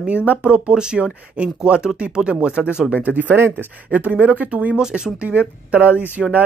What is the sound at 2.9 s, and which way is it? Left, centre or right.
Speech, right.